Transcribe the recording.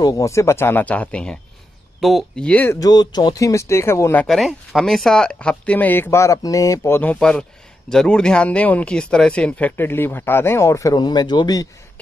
रोगों से बचाना चाहते हैं। तो ये जो चौथी मिस्टेक है वो ना करें। हमेशा हफ्ते में एक बार अपने पौधों पर ज़रूर ध्यान दें, उनकी इस तरह से इन्फेक्टेड लीफ हटा दें और फिर उनमें जो भी